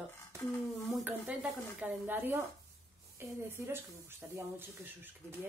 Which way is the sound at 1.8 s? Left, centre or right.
Right.